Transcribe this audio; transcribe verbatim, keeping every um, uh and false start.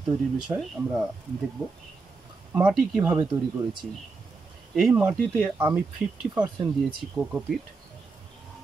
তৈরির বিষয়ে আমরা দেখব। মাটি কিভাবে তৈরি করেছি। এই মাটিতে আমি ফিফটি পার্সেন্ট দিয়েছি কোকোপিট।